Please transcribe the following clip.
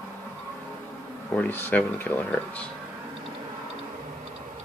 47 kilohertz.